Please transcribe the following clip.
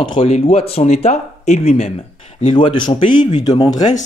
Entre les lois de son État et lui-même. Les lois de son pays lui demanderaient